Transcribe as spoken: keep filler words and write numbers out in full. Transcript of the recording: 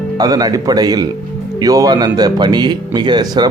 அதன் அடிப்படையில் யோவான் அந்த பணியை மிக சிறப்பாக.